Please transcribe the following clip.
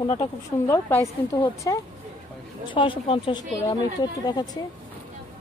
ওনাটা খুব সুন্দর, প্রাইস কিন্তু হচ্ছে 650 করে। আমি একটু একটু দেখাচ্ছি।